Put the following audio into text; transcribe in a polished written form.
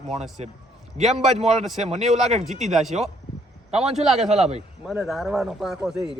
માણસ છે, ગેમબાજ માણસ છે. મને એવું લાગે કે જીતી જશે હો. તમને શું લાગે સલાભાઈ? મને ધારવાનો પાકો છે.